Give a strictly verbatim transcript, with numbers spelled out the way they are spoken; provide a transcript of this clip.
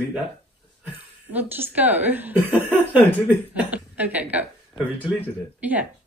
Delete that. Well, just go. No, delete that. Okay, go. Have you deleted it? Yeah.